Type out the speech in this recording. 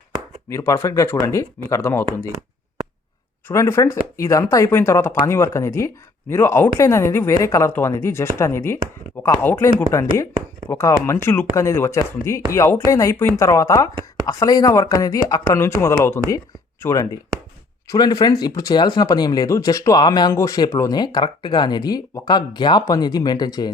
మీరు పర్ఫెక్ట్గా చూడండి, మీకు అర్థమవుతుంది. చూడండి ఫ్రెండ్స్, ఇదంతా అయిపోయిన తర్వాత పానీ వర్క్ అనేది మీరు అవుట్లైన్ అనేది వేరే కలర్తో అనేది జస్ట్ అనేది ఒక అవుట్లైన్ కుట్టండి, ఒక మంచి లుక్ అనేది వచ్చేస్తుంది. ఈ అవుట్లైన్ అయిపోయిన తర్వాత అసలైన వర్క్ అనేది అక్కడ నుంచి మొదలవుతుంది. చూడండి ఫ్రెండ్స్, ఇప్పుడు చేయాల్సిన పని ఏం లేదు, జస్ట్ ఆ మ్యాంగో షేప్లోనే కరెక్ట్గా అనేది ఒక గ్యాప్ అనేది మెయింటైన్ చేయండి.